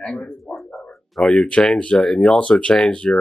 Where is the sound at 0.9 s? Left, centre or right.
Centre.